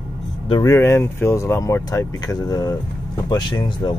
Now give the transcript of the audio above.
The rear end feels a lot more tight because of the bushings, the